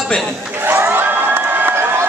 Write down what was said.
Happen.